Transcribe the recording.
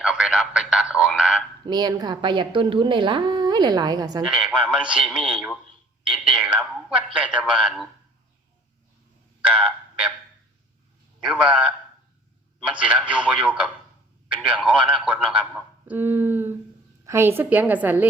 เอาไปรับไปตัดออกนะ แม่นค่ะ ประหยัดต้นทุนได้หลายหลายๆค่ะสัง เรียกว่ามันสิมีอยู่ติดเด็กแล้ววัดเลยแต่บ้าน กะแบบ หรือว่า มันสิรับอยู่บ่อยู่กับเป็นเรื่องของอนาคตเนาะครับเนาะ อืม ให้ซะเปียงกับสันเล